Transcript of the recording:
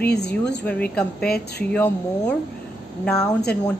Is used when we compare three or more nouns and want